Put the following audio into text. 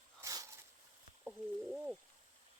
โอ้โห